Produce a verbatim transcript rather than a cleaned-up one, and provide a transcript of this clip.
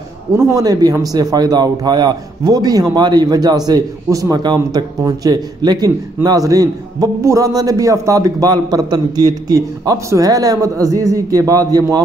उन्होंने भी हमसे फ़ायदा उठाया, वो भी हमारी वजह से उस मकाम तक पहुँचे। लेकिन नाजरीन, बब्बू राना ने भी आफ्ताब इकबाल पर तनकीद की। अब सुहैल अहमद अजीज़ी के बाद ये।